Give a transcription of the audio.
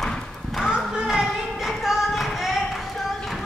Entre la ligne de corps des haies, changement.